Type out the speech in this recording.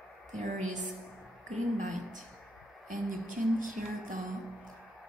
There is green light and you can hear the